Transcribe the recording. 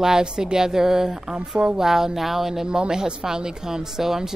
Lives together for a while now, and the moment has finally come. So I'm